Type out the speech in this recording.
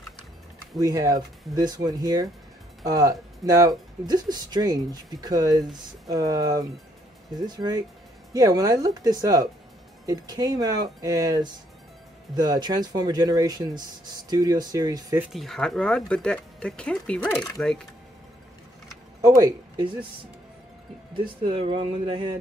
We have this one here. Now, this is strange because, is this right? Yeah, when I looked this up, it came out as the Transformer Generations Studio Series 50 Hot Rod, but that can't be right. Like, oh wait, is this the wrong one that I had?